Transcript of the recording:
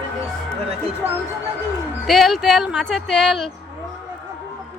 তেল তেল, মাছের তেল।